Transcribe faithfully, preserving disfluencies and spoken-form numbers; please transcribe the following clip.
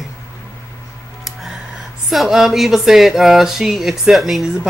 So um, Eva said uh, she accepted Nene's